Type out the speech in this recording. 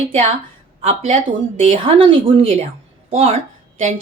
त्या आपल्यातून देहानं निघून गेल्या, पण त्यांच्या.